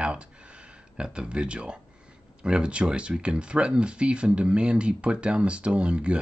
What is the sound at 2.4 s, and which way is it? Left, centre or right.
Speech, centre.